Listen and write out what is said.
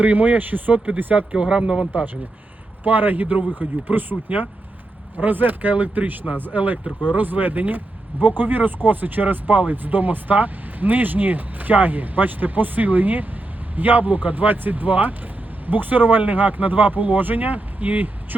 Витримує 650 кг навантаження. Пара гідровиходів присутня. Розетка електрична з електрикою розведені. Бокові розкоси через палець до моста. Нижні тяги, бачите, посилені. Яблука 22. Буксирувальний гак на два положення і.